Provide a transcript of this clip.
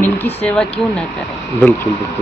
इनकी सेवा क्यों ना करें। बिल्कुल बिल्कुल।